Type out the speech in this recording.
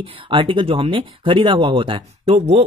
Article जो हमने खरीदा हुआ होता है, तो वो।